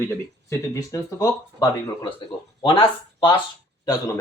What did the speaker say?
যাবে, সেটা ডিস্টেন্স থেকে হোক বা রেগুলার কলেজ থেকে হোক। Honours pass does.